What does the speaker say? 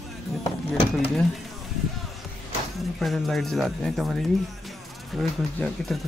Gate खुल गया। पहले लाइट जलाते हैं कमरे की, तो घुस जा, किधर।